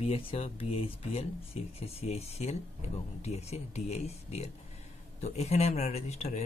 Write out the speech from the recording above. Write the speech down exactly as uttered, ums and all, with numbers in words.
বিএক্সে বিএইচবিএল, সিএক্সে CHCl এবং ডিএক্সে ডিএইচবিএল। তো এখানে আমরা রেজিস্টারের।